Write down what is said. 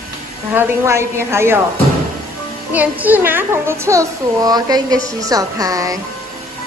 然后另外一边还有免治马桶的厕所跟一个洗手台。